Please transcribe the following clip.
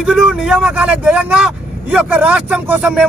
నిధులు నియామకాల ధ్యేయంగా ఈ యొక్క రాష్ట్రం కోసం మేము.